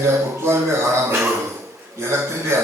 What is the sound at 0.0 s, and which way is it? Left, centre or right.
Speech, right.